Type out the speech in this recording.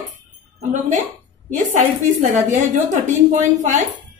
हम लोग ने ये साइड पीस लगा दिया है जो 13.5।